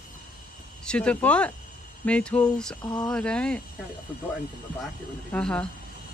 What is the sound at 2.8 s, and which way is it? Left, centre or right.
Speech, centre.